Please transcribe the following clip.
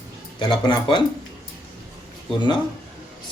त्याला पण आपण पूर्ण.